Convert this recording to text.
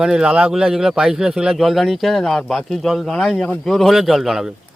ওখানে লালাগুলো যেগুলো পাইছিল সেগুলো জল দাঁড়িয়েছে, আর বাকি জল দাঁড়ায়নি। এখন জোর হলে জল দাঁড়াবে।